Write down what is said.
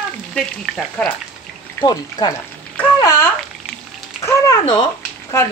できたから、鶏から、からの。